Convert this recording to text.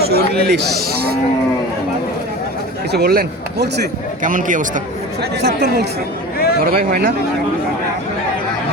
40। কিছু বললেন? বলছি। কেমন কি অবস্থা? 75 বলছি। বড় ভাই হয় না?